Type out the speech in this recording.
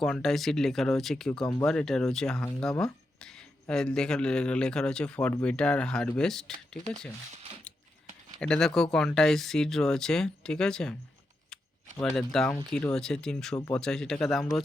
Contai seed লেখা রয়েছে cucumber, এটা রয়েছে হাঙ্গামা, লেখা রয়েছে for better harvest, ঠিক আছে। এটা দেখো কন্টাই সিড রয়েছে, ঠিক আছে। এবারে দাম কি রয়েছে, 385 টাকা দাম রয়েছে।